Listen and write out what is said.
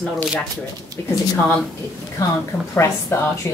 Not always accurate because it can't compress the artery.